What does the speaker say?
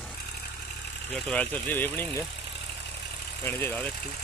ये ट्यूबवेल चल रही है अपनी, पानी दे रहा देखो।